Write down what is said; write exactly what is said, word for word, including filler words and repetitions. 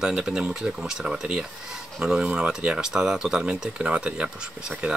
También depende mucho de cómo esté la batería. No es lo mismo una batería gastada totalmente que una batería, pues, que se ha quedado.